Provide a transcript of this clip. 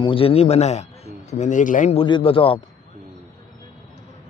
मुझे नहीं बनाया तो मैंने एक लाइन बोली तो बताओ आप।